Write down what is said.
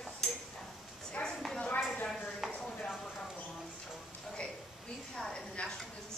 Six now. Six. I haven't been done very, it's only been out for a couple of months, so. Okay, we've had in the National Business